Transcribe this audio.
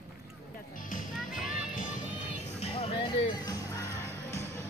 Come on, Mandy.